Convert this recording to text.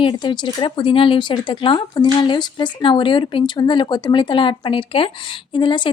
எடுத்து வச்சிருக்கிற புதினா லீவ்ஸ் எடுத்துக்கலாம். புதினா லீவ்ஸ் ப்ளஸ் நான் ஒரே ஒரு பிஞ்ச் வந்து அதில் கொத்தமல்லி தழை ஆட் பண்ணியிருக்கேன். இதெல்லாம்.